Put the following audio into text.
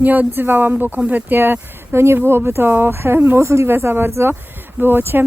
Nie odzywałam, bo kompletnie no nie byłoby to możliwe za bardzo. Było ciemno.